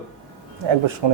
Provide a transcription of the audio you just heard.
একবার শুনে।